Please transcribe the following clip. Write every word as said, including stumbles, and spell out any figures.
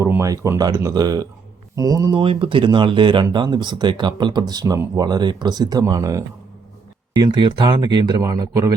മായി കൊണ്ടാടുന്നത്. മൂന്ന് നോയമ്പ് തിരുനാളിലെ രണ്ടാം ദിവസത്തെ കപ്പൽ പ്രദക്ഷിണം വളരെ പ്രസിദ്ധമാണ്. തീർത്ഥാടന കേന്ദ്രമാണ്. കുറവില.